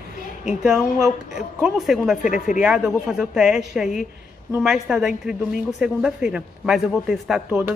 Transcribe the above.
Então, como segunda-feira é feriado, eu vou fazer o teste aí no mais tardar entre domingo e segunda-feira. Mas eu vou testar todas.